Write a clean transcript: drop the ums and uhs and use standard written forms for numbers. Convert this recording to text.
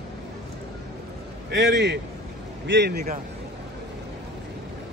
Eri, vieni qua.